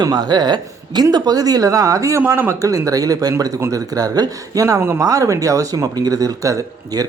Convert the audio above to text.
இந்த பகுதியில் தான் அதிகமான மக்கள் இந்த ரயிலை பயன்படுத்தி கொண்டு இருக்கிறார்கள். ஏன்னா அவங்க மாற வேண்டிய அவசியம் அப்படிங்கிறது இருக்காது.